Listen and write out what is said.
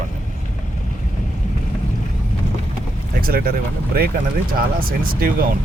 Accelerator ఇవ్వండి. Break అనేది చాలా సెన్సిటివ్గా ఉంటుంది.